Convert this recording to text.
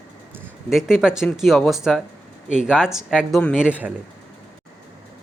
দেখতেই পাচ্ছেন কি অবস্থা, এই গাছ একদম মেরে ফেলে।